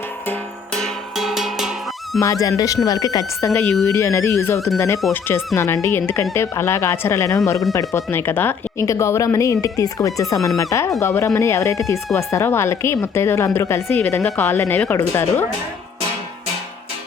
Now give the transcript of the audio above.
మా జనరేషన్ వాళ్ళకి ఖచ్చితంగా ఈ వీడియో అనేది యూజ్ అవుతుందనే పోస్ట్ చేస్తున్నానండి. ఎందుకంటే అలాగ ఆచారాలు అనేవి మరుగున పడిపోతున్నాయి కదా. ఇంకా గౌరమ్మని ఇంటికి తీసుకువచ్చేసామన్నమాట. గౌరమ్మని ఎవరైతే తీసుకువస్తారో వాళ్ళకి ముత్తైదువులు అందరూ కలిసి ఈ విధంగా కాళ్ళు అనేవి కడుగుతారు.